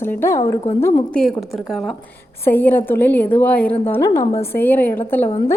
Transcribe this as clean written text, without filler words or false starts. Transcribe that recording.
சொல்லிட்டு அவருக்கு வந்து முக்தியை கொடுத்துருக்காராம். செய்கிற தொழில் எதுவாக இருந்தாலும் நம்ம செய்கிற இடத்துல வந்து.